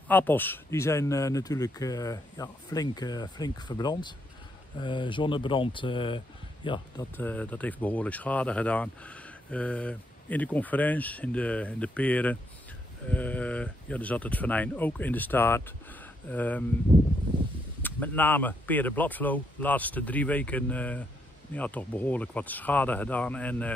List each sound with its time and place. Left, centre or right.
0.1 s speech: centre
7.2 s speech: centre
17.8 s speech: centre